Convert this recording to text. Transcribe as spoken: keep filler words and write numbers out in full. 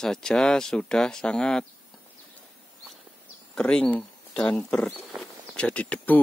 Saja sudah sangat kering dan berjadi debu.